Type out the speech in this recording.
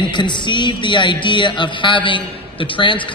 And conceived the idea of having the